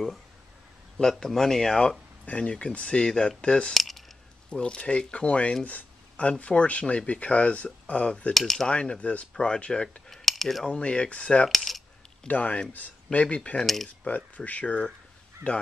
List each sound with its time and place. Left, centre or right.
1.2 s speech: centre
2.2 s speech: left
3.7 s a sound: centre
4.5 s speech: centre
8.3 s cutlery: centre
8.6 s speech: centre
10.0 s cutlery: centre
10.7 s speech: left
11.4 s coin: centre
12.3 s speech: left
14.0 s speech: left
15.4 s speech: right